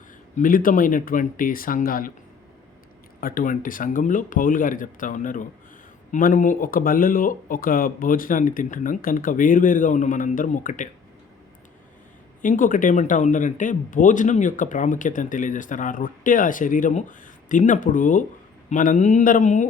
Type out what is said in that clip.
మిళితమైనటువంటి సంఘాలు. అటువంటి సంఘంలో పౌలు గారు చెప్తా ఉన్నారు, మనము ఒక బల్లలో ఒక భోజనాన్ని తింటున్నాం కనుక వేరువేరుగా ఉన్న మనందరం ఒకటే. ఇంకొకటి ఏమంటా ఉన్నారంటే భోజనం యొక్క ప్రాముఖ్యతను తెలియజేస్తారు. ఆ రొట్టె, ఆ శరీరము తిన్నప్పుడు మనందరము.